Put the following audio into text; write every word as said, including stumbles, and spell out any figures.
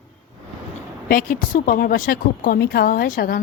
Packet soup আমার বাসায় খুব কমই খাওয়া হয় সাধারণত।